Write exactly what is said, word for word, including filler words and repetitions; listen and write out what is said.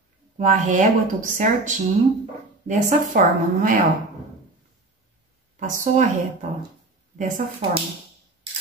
Com a régua tudo certinho, dessa forma, não é, ó? Passou a reta, ó, dessa forma.